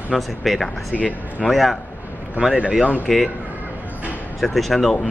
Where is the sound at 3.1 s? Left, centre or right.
Centre.